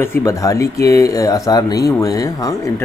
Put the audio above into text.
ऐसी बदहाली के आसार नहीं हुए हैं। हाँ,